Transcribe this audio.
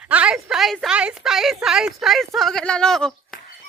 Ice spice ice spice ice spice हो गेला लो।